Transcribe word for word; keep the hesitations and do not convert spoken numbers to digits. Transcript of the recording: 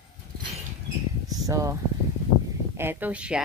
So, eto siya.